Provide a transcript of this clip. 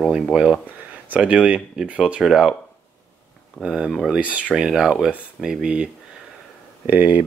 Rolling boil. So ideally you'd filter it out, or at least strain it out with maybe a